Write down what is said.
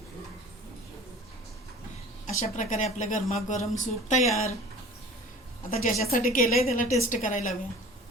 अशा प्रकारे आपलं गरमागरम सूप तयार. आता ज्याच्यासाठी केलं आहे त्याला टेस्ट करायला हवे.